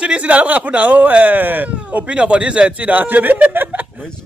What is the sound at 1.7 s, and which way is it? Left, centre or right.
Speech, right.